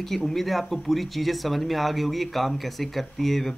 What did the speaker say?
देखिए उम्मीद है आपको पूरी चीज़ें समझ में आ गई होगी, ये काम कैसे करती है।